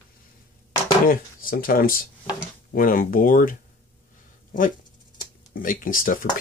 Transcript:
Yeah, sometimes when I'm bored, I like making stuff for